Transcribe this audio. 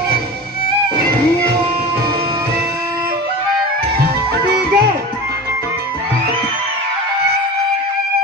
Dua, tiga.